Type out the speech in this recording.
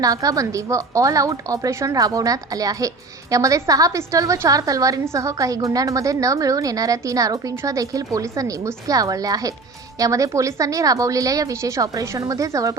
नाकाबंदी व all out operation राबवण्यात आले आहे. यामध्ये 6 पिस्टल व 4 तलवारींसह काही गुन्ह्यांमध्ये न मिळून येणाऱ्या 3 आरोपींच्या देखील पोलिसांनी मुसक्या आवळल्या आहेत. यामध्ये पोलिसांनी राबवलेल्या या विशेष ऑपरेशनमध्ये जवळपास.